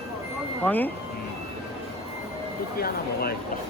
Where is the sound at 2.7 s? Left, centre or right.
Left.